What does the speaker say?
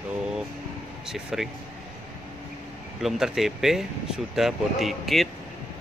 Untuk Sifri belum ter-DP, sudah body kit.